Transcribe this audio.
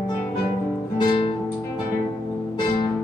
(no speech)